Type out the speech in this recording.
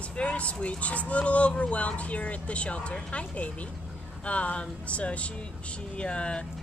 Very sweet. She's a little overwhelmed here at the shelter. Hi, baby. So she.